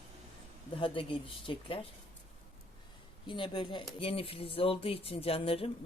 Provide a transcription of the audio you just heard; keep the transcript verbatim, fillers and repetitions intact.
Daha da gelişecekler. Yine böyle yeni filiz olduğu için canlarım.